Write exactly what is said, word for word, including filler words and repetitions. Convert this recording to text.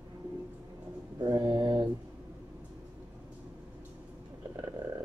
Brand.